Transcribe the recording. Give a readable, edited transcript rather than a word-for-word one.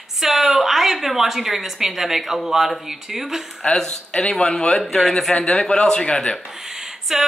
So I have been watching during this pandemic a lot of YouTube. As anyone would during the pandemic, what else are you gonna do? So